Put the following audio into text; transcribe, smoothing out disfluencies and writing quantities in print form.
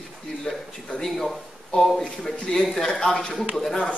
Il cittadino o il cliente ha ricevuto denaro.